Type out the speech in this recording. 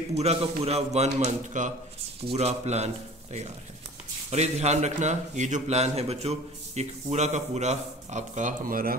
पूरा का पूरा 1 मंथ का पूरा प्लान तैयार है। और ये ध्यान रखना, ये जो प्लान है बच्चों, ये पूरा का पूरा आपका हमारा।